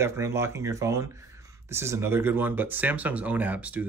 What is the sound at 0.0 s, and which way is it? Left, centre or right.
Speech, centre.